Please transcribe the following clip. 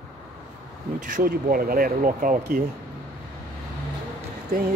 Muito show de bola, galera, o local aqui, hein? Tem